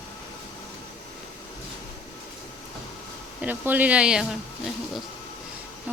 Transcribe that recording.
এটা পলিরাই এখন।